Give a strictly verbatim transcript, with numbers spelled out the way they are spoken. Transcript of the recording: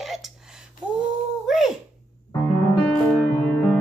Ooh-wee.